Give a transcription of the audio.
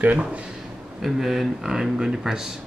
Good. And then I'm going to press